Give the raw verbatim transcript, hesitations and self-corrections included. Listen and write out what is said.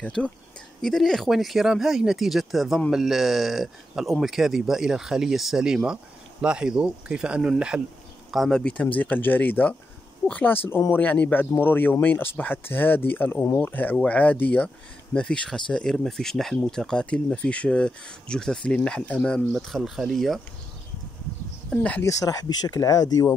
وبركاته. إذا يا إخواني الكرام، ها هي نتيجة ضم الأم الكاذبة إلى الخلية السليمة. لاحظوا كيف أن النحل قام بتمزيق الجريدة وخلاص الأمور، يعني بعد مرور يومين أصبحت هادئة الأمور وعادية، ما فيش خسائر، ما فيش نحل متقاتل، ما فيش جثث للنحل أمام مدخل الخلية. النحل يسرح بشكل عادي.